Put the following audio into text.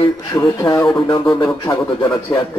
শুভেচ্ছা, অভিনন্দন এবং স্বাগত জানাচ্ছি আজকে।